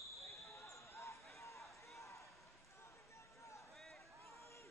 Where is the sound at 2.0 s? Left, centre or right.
Left.